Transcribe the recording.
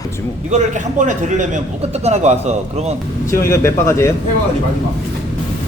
뭐. 이거를 이렇게 한 번에 들으려면 뭐 뜨끈뜨끈하게 와서 그러면 지금 이거 몇 바가지예요? 세 바가지 마지막.